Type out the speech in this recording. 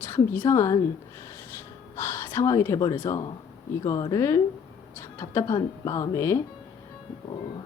참 이상한 상황이 돼버려서 이거를 참 답답한 마음에.